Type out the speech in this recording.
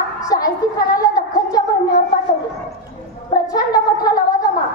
शाहिस्ते खानाला दख्खनच्या मोहिमेवर पाठवले. प्रचंड मोठा लवाजमा.